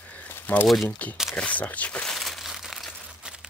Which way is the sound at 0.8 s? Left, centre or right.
Centre.